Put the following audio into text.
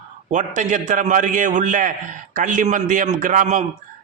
ஒட்டஞ்சத்திரம் அருகே உள்ள கள்ளிமந்தயம் கிராமம்.